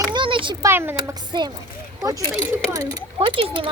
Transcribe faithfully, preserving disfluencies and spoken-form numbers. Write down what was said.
Ну не чіпай мене, Максиме. Хочу, Та й чіпаю. Хочу знімати.